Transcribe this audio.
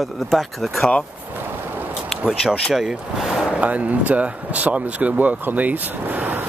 At the back of the car, which I'll show you, and Simon's going to work on these.